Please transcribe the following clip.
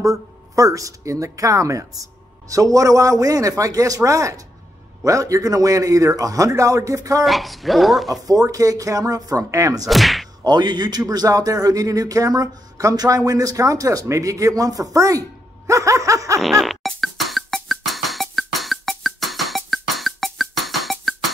First in the comments. So what do I win if I guess right? Well, you're going to win either a $100 gift card or a 4K camera from Amazon. All you YouTubers out there who need a new camera, come try and win this contest. Maybe you get one for free.